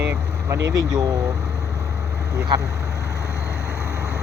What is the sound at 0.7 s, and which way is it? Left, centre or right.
Speech, right.